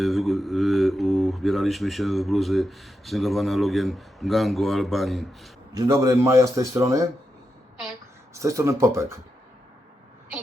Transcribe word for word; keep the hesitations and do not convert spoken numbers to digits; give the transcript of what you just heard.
Wy- y, Ubieraliśmy się w bluzy sygnowane logiem Gangu Albanii. Dzień dobry, Maja z tej strony. Tak. Z tej strony Popek.